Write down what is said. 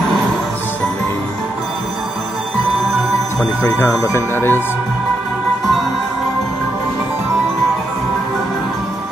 £23 I think that is.